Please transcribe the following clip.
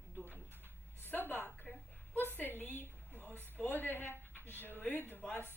Дурні. Собаки. У селі, в господаря жили два.